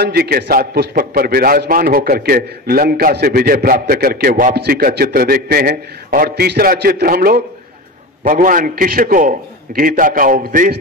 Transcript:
जी के साथ पुष्पक पर विराजमान होकर के लंका से विजय प्राप्त करके वापसी का चित्र देखते हैं। और तीसरा चित्र हम लोग भगवान कृष्ण को गीता का उपदेश।